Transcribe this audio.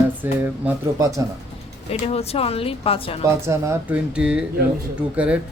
আছে মাত্র 5 আনা। এটা হচ্ছে অনলি 5 আনা। 5 আনা, 22 ক্যারেট।